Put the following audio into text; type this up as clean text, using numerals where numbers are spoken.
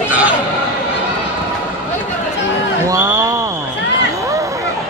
와.